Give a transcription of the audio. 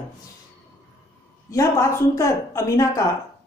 यह बात सुनकर अमीना का